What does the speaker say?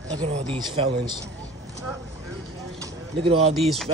Look at all these felons. Look at all these.